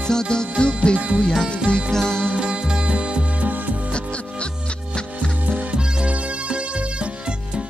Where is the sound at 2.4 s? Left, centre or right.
Right.